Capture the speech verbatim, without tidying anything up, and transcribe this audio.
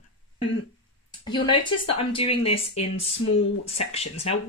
Um, you'll notice that I'm doing this in small sections. Now,